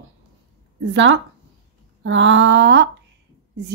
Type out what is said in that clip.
ز را.